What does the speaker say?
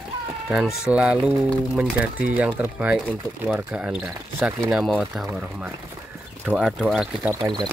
Dan selalu menjadi yang terbaik untuk keluarga Anda. Sakinah mawaddah warahmah. Doa-doa kita panjat.